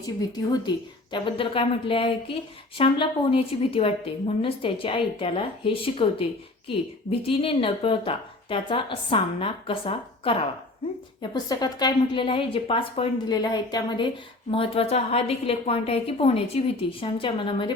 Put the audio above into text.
भीती होती. त्याबद्दल काय म्हटले आहे की श्यामला पोहण्याची भीती वाटते, म्हणूनच त्याची आई त्याला हे शिकवते की भीतीने न पळता त्याचा सामना कसा करावा. या पुस्तकात काय म्हटलेलं आहे? जे पाच पॉईंट दिलेले आहेत, त्यामध्ये महत्त्वाचा हा देखील एक पॉईंट आहे की पोहण्याची भीती. श्यामच्या मनामध्ये.